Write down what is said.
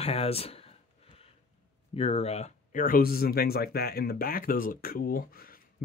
Has your air hoses and things like that in the back. Those look cool.